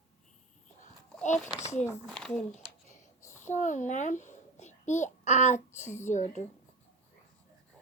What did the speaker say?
Ev çizdim. Sonra bir ağaç çiziyorum.